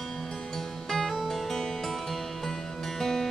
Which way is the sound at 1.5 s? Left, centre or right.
Centre.